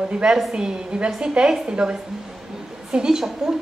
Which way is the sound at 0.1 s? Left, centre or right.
Right.